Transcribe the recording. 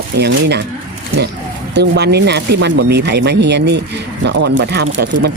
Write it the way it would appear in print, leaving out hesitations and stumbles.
อย่างนี้นะ เนี่ย ตึงวันนี้นะ ตี้มันบ่มีใผมาเฮียนนี่ ละอ่อนบ่ทำก็คือมัน